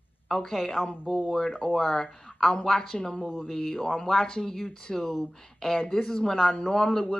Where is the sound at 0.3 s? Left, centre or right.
Centre.